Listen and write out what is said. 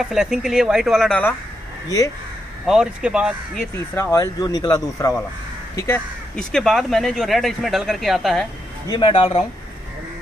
Flashing के लिए white वाला डाला ये, और इसके बाद ये तीसरा ऑयल जो निकला दूसरा वाला, ठीक है। इसके बाद मैंने जो रेड इसमें डल करके आता है ये मैं डाल रहा हूँ।